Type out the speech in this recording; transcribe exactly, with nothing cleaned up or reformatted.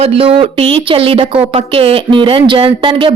ಮೊದಲು ಟೀ ಚೆಲ್ಲಿದ ಕೋಪಕ್ಕೆ ನಿರಂಜನ್ ತನಗೆ.